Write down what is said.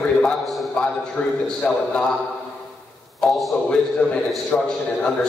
The Bible says, buy the truth and sell it not. Also wisdom and instruction and understanding.